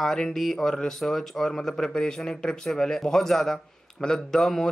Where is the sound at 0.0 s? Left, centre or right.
Centre.